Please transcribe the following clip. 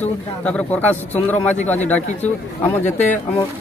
ତାପରେ ପ୍ରକାଶ ଚନ୍ଦ୍ର ମାଝୀକୁ ଆଜି ଡାକିଛୁ। ଆମ ଯେତେ ଆମ।